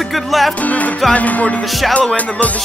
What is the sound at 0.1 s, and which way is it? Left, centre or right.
Music, centre.